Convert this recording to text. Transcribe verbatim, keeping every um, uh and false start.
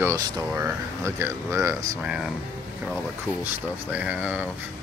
Store. Look at this, man. Look at all the cool stuff they have.